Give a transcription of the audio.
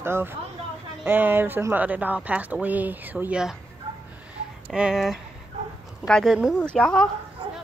Stuff. And ever since my other dog passed away, so yeah. And got good news, y'all.